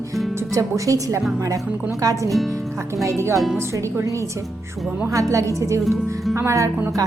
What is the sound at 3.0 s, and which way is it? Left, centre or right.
A woman's voice, right.